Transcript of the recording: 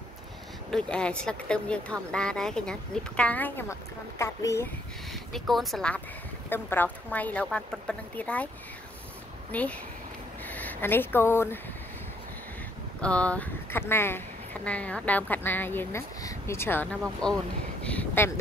ដូចឯស្លឹកខ្ទឹមយើងធម្មតាដែរកញ្ញានេះផ្កាខ្ញុំអត់គ្រាន់កាត់វានេះកូនសាឡាត់ខ្ទឹមប្រុសថ្មីឥឡូវបានប៉ុណ្្នឹងទៀតហើយនេះអានេះកូនខាត់ណាដើមខាត់ណាយើងហ្នឹងនេះច្រើនណាស់បងប្អូនតែ។